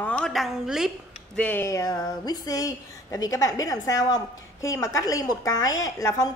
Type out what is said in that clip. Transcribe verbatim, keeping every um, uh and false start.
Đăng clip về uh, Wixi. Tại vì các bạn biết làm sao không? Khi mà cách ly một cái ấy, là phong.